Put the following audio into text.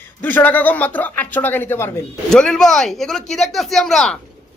200 টাকা কম, মাত্র 800 টাকা নিতে পারবেন। জলিল ভাই, এগুলো কি দেখতেছি আমরা?